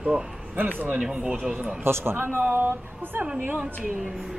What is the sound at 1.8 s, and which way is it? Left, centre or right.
Speech, right.